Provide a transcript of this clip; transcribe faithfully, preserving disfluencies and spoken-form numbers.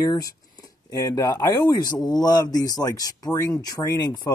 Years. And uh, I always love these like spring training photos.